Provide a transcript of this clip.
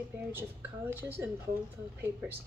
Berridge of Colleges and poem full of papers.